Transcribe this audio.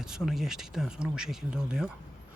Sonra geçtikten sonra bu şekilde oluyor.